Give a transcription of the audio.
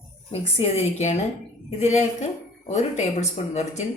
Mix ചെയ്തിരിക്കുകയാണ്. ഇതിലേക്ക് 1 table spoon virgin.